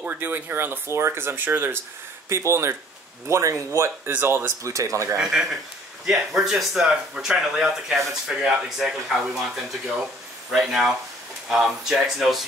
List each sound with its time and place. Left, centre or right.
0.0 s speech: right
2.2 s speech: right
5.1 s speech: centre
10.5 s speech: centre